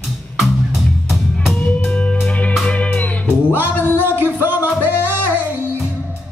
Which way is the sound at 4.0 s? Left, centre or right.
Right.